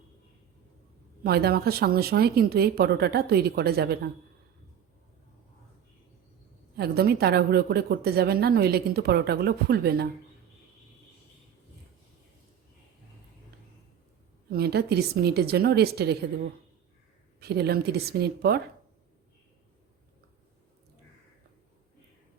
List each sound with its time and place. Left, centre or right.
1.2 s speech: right
6.7 s speech: right
14.5 s speech: right
17.4 s speech: right